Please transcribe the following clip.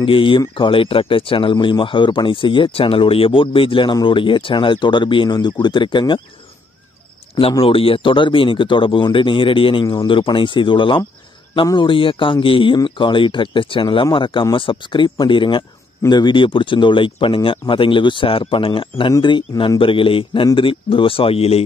காங்கேயம் காலை tractor channel மூலியமாக விற்பனை செய்ய சேனலுடைய போர்ட் பேஜில் நம்மளுடைய சேனல் தொடர்பு எண் வந்து கொடுத்துருக்கங்க. நம்மளுடைய தொடர்பு எண்ணுக்கு தொடர்பு கொண்டு நேரடியாக நீங்கள் வந்து விற்பனை செய்து கொள்ளலாம். நம்மளுடைய காங்கேயம் காலை டிராக்டர் சேனலை மறக்காமல் சப்ஸ்கிரைப் பண்ணிடுங்க. இந்த வீடியோ பிடிச்சிருந்தோ லைக் பண்ணுங்கள், மற்றவங்களுக்கு ஷேர் பண்ணுங்கள். நன்றி நண்பர்களே, நன்றி விவசாயிகளே.